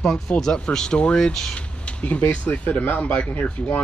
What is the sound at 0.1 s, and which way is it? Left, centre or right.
Speech, centre.